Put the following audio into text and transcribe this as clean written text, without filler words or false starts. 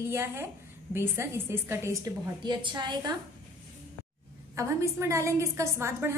लिया है बेसन, इससे इसका टेस्ट बहुत ही अच्छा आएगा। अब हम इसमें डालेंगे इसका स्वाद बढ़ाने।